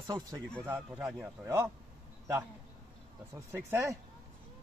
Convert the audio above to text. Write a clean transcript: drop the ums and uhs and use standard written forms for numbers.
Soustředit pořádně na to, jo? Tak, soustřeď se.